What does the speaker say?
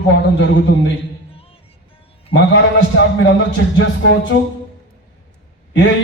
పోవడం జరుగుతుంది. మా కాడ ఉన్న స్టాఫ్ మీరు అందరూ చెక్ చేసుకోవచ్చు. ఏ.